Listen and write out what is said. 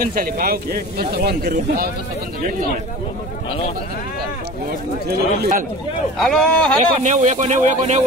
હાલો 190 190 190.